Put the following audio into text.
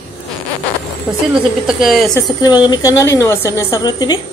Pues sí, los invito a que se suscriban a mi canal Innovaciones Arroyo TV.